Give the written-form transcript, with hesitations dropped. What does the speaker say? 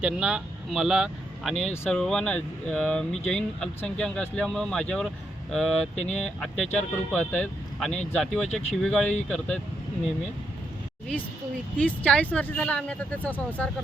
त्यांना मला आणि सर्वांना मी जैन अल्पसंख्याक असल्यामुळं माझ्यावर त्यांनी अत्याचार करू पाहत आहेत आणि जातीवाचक शिवीगाळही करत आहेत नेहमी. 20, 30, 40 वर्ष झालं आम्ही आता त्याचा संसार करतो.